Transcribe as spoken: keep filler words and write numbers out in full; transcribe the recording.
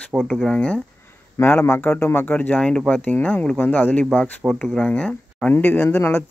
போட்டிருக்குறாங்க. மேலே மக்கா to மக்காடு joint பார்த்தீங்கன்னா உங்களுக்கு வந்து அதுலேயும் பாக்ஸ் போட்டிருக்குறாங்க. வண்டி வந்து நல்லா.